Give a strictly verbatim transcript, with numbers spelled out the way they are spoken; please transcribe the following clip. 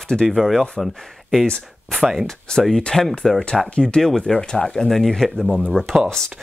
To do very often is feint. So you tempt their attack, you deal with their attack, and then you hit them on the riposte.